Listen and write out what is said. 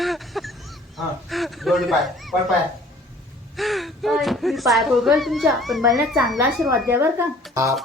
हा, जोडी पाय, पड पाय. अय, मी पाय पडू तुमच्या, पण मला ना चांगला आशीर्वाद द्या बरं का. हा.